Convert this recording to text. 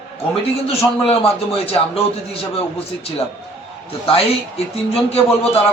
Committee কিন্তু সম্মেলনের মাধ্যমে হয়েছে, আমরা অতিথি হিসেবে উপস্থিত ছিলাম। তো তাই এই তিনজনকে বলবো তারা।